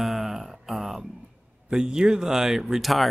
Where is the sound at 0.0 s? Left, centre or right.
Centre.